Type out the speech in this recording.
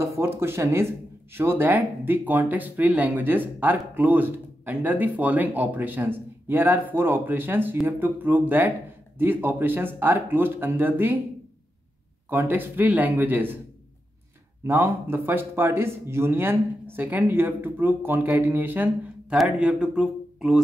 The fourth question is, show that the context-free languages are closed under the following operations. Here are four operations. You have to prove that these operations are closed under the context-free languages. Now the first part is union, second you have to prove concatenation, third you have to prove closure.